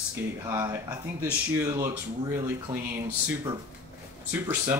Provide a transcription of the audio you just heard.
Sk8-Hi. I think this shoe looks really clean, super, super simple.